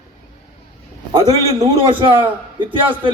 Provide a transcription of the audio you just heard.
ಅದರಲ್ಲಿ 100 ವರ್ಷ ಇತಿಹಾಸದಲ್ಲಿ.